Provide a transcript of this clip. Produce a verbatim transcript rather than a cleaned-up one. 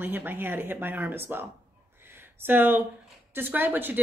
Hit my hand, it hit my arm as well. So describe what you did.